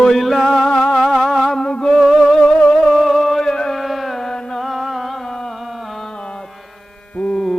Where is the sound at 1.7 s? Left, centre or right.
Centre.